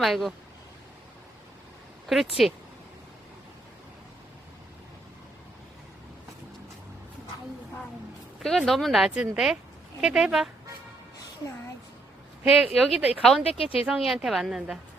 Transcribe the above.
말고. 그렇지. 그건 너무 낮은데? 캐드 해봐. 여기다 가운데 게 재성이한테 맞는다.